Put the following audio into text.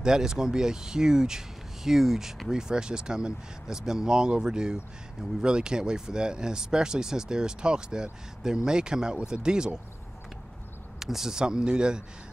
That is going to be a huge, huge refresh that's coming that's been long overdue, and we really can't wait for that. And especially since there is talks that they may come out with a diesel. This is something new that